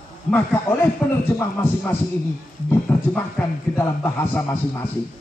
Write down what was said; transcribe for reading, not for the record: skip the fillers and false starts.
Maka oleh penerjemah masing-masing ini diterjemahkan ke dalam bahasa masing-masing.